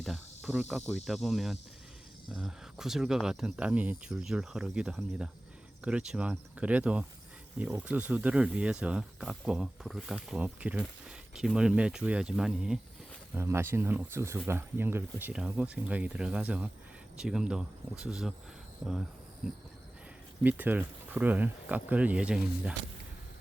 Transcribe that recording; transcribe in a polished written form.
풀을 깎고 있다 보면 구슬과 같은 땀이 줄줄 흐르기도 합니다. 그렇지만 그래도 이 옥수수들을 위해서 깎고 풀을 깎고 김을 매줘야지만이 맛있는 옥수수가 연글 것이라고 생각이 들어가서 지금도 옥수수 밑을 풀을 깎을 예정입니다.